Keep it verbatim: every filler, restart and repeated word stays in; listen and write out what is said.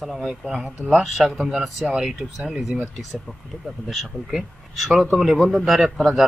আসসালামু আলাইকুম রহমতুল্লাহ। স্বাগতম জানাচ্ছি আমার YouTube channel easy ম্যাথমেটিক্সের পক্ষ থেকে আপনাদের সকলকে। ষোলোতম নিবন্ধন ধারে আপনারা যারা।